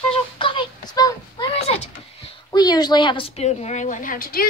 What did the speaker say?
Special coffee spoon. Where is it? We usually have a spoon where I learn how to do